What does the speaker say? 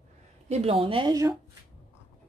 Les blancs en neige.